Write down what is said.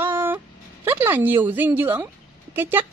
Rất là nhiều dinh dưỡng, cái chất.